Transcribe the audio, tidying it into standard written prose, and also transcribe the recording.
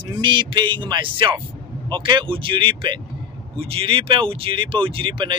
Me paying myself. Okay, ujilipe, ujilipe, ujilipe, ujilipe na.